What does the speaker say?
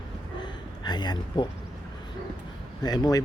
Ayan po. May.